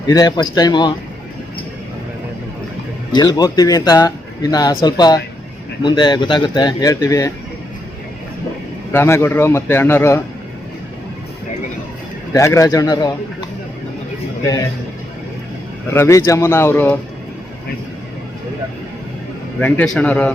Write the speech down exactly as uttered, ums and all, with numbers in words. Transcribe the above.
ಇದೇ first time. ಎಲ್ಲಿಗೆ ಹೋಗ್ತೀವಿ ಅಂತ ಇನ್ನು ಸ್ವಲ್ಪ ಮುಂದೆ ಗೊತ್ತಾಗುತ್ತೆ, ಹೇಳ್ತೀವಿ. ರಾಮೇಗೌಡರು ಮತ್ತು ಅಣ್ಣರು, ತ್ಯಾಗರಾಜ್ ಅಣ್ಣರು ಮತ್ತು ರವಿ ಜಮುನಾ ಅವರು, ವೆಂಕಟೇಶ್ ಅಣ್ಣರು.